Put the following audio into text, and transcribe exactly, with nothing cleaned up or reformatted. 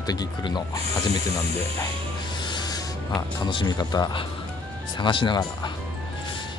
茂木来るの初めてなんで、まあ、楽しみ方探しながら。